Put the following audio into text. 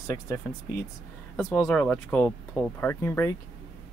6 different speeds, as well as our electrical pull parking brake.